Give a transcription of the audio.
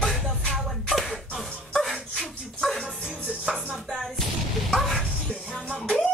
Love how I do it. I'm the truth, you can't refuse it. Trust my body stupid. How my